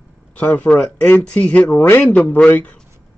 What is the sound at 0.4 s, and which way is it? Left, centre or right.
Speech, centre.